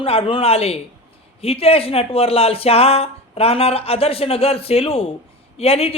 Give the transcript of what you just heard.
आढळून आले. हितेश नटवरलाल शहा, राहणार आदर्शनगर, सेलू यांनी.